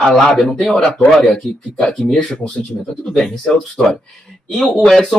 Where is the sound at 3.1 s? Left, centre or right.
Centre.